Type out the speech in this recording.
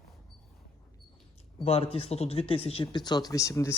Вартість лоту 2580.